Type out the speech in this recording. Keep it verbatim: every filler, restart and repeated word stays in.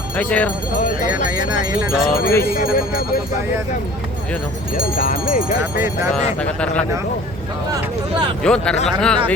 Hi, sir. Ayan, ayan na, ayan na. Dami, guys. Mga kababayan. Ayun, oh. Yan, ang dami, guys. Dami, dami. Ah, taga Tarlac. Yun, Tarlac nga.